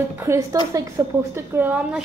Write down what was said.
The crystal's like supposed to grow. I'm not